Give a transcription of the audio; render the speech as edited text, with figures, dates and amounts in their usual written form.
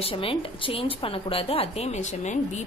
Measurement change பண்ணக்கூடாது, அதே measurement B.